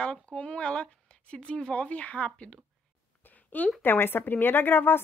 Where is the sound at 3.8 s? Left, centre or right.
Left.